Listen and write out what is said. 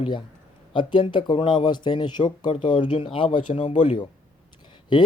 અત્યંત કરુણાવશ થઈને શોક કરતો અર્જુન આ વચનો બોલ્યો. હે